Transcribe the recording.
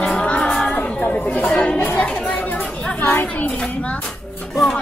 食べてください。はい、いいです。